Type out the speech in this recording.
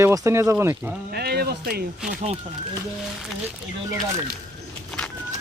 এই অবস্থা নিয়ে যাবো নাকি? এই অবস্থায় কোনো সমস্যা নাই। এটা হলো ডালিম।